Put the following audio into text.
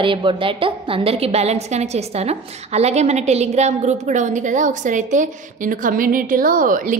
About that, అందరికీ బ్యాలెన్స్గానే చేస్తాను. అలాగే మన టెలిగ్రామ్ గ్రూప్ కూడా ఉంది కదా, ఒకసారి అయితే నేను కమ్యూనిటీలో లింక్.